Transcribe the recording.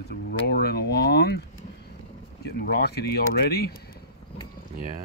It's roaring along, getting rockety already. Yeah.